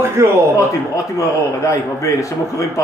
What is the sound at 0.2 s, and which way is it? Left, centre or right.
Speech, right.